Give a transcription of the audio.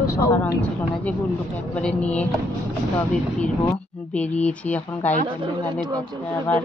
কারণ ছিল না যে গুল্লুকে একবারে নিয়ে তবে ফিরবো। বেরিয়েছি এখন গাড়িটা নিয়ে, নাহলে বেচারা আবার।